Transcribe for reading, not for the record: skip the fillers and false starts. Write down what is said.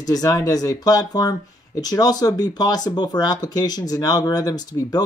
Designed as a platform, it should also be possible for applications and algorithms to be built.